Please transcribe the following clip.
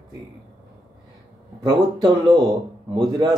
ప్రభుత్వంలో ముదిరాజ్.